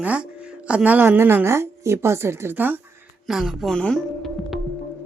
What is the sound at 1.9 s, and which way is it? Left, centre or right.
Speech, right.